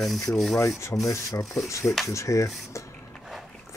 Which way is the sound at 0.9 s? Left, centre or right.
Left.